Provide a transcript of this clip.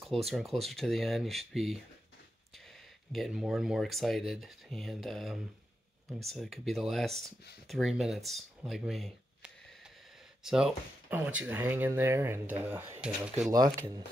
Closer and closer to the end, you should be getting more and more excited. And like I said, it could be the last 3 minutes, like me. So I want you to hang in there, and good luck, and